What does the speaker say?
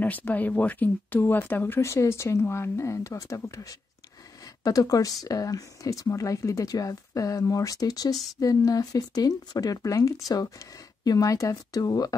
By working 2 half double crochets, chain 1 and 2 half double crochets. But of course, it's more likely that you have more stitches than 15 for your blanket, so you might have to